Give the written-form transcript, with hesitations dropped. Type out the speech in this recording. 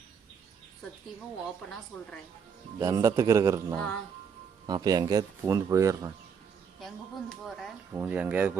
சத்தியமா ஓப்பனா சொல்றேன். தண்டத்துக்கு இருக்கிறேண்ணா. அப்போ எங்கேயாவது பூந்து போயிடுறேன். எங்க பூந்து போற? பூந்து எங்கேயாவது.